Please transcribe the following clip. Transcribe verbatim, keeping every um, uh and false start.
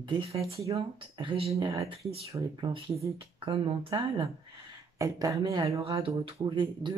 Défatigante, régénératrice sur les plans physiques comme mental, elle permet à Laura de retrouver de